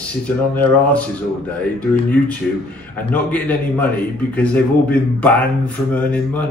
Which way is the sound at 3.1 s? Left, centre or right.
Centre.